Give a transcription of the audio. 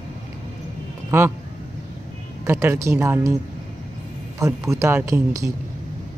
हाँ, गटर की नाली बदबूदार गैंगी।